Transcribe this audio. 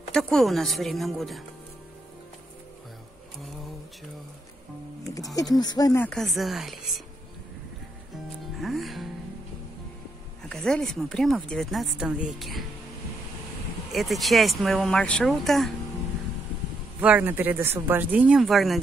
Такое у нас время года. И где это мы с вами оказались? А? Оказались мы прямо в 19 веке. Это часть моего маршрута. Варна перед освобождением, Варна.